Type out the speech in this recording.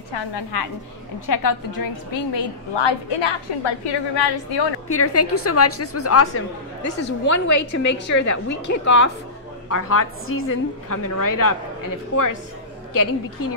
Midtown Manhattan and check out the drinks being made live in action by Peter Grammatis, the owner. Peter, thank you so much. This was awesome. This is one way to make sure that we kick off our hot season coming right up. And of course, getting bikini